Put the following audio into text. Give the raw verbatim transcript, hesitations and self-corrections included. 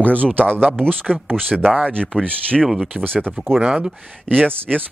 O resultado da busca por cidade, por estilo do que você está procurando, e esse